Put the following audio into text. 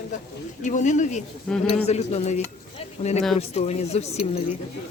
І вони нові, вони абсолютно нові. Вони не користовані, зовсім нові.